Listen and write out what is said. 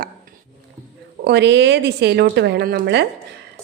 ഒരേ ദിശയിലോട്ട് വേണം നമ്മൾ.